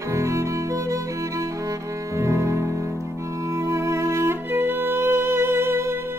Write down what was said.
(no speech)